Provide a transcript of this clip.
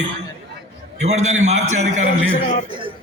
ఎవరు దాన్ని మార్చే అధికారం లేదు.